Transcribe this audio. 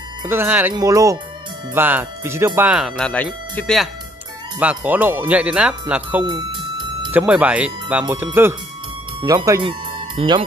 Công tắc thứ hai đánh mono và vị trí thứ ba là đánh stereo, và có độ nhạy điện áp là 0.17 và 1.4. Nhóm kênh.